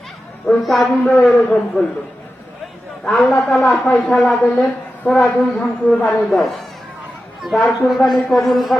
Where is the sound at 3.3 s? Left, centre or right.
Left.